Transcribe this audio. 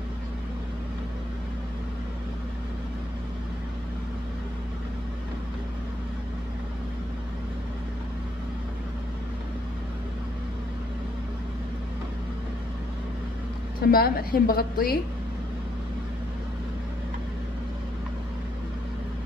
تمام، الحين بغطيه.